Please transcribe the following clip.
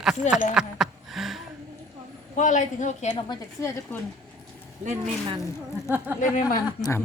เสื้อแล้วนะคะ เพราะอะไรถึงเอาแขนออกมาจากเสื้อเจ้าคุณ เล่นไม่มัน เล่นไม่มัน อ่ะ